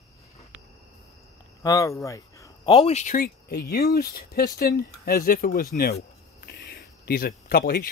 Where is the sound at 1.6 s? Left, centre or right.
Centre.